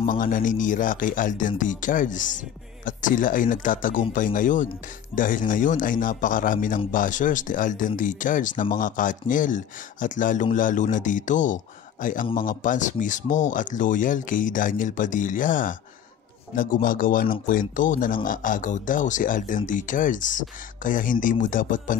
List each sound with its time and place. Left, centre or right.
0.0 s speech: left